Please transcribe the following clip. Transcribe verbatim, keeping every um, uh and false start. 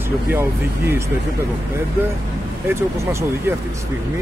Η οποία οδηγεί στο επίπεδο πέντε, έτσι όπως μας οδηγεί αυτή τη στιγμή.